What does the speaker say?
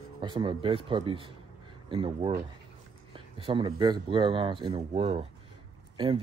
Are some of the best puppies in the world. It's some of the best bloodlines in the world. And